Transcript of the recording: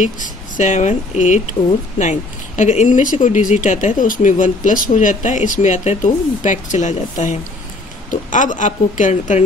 6, 7, 8 और 9। अगर इनमें से कोई डिजिट आता है तो उसमें 1 प्लस हो जाता है, इसमें आता है तो बैक चला जाता है। तो अब आपको क्या करना।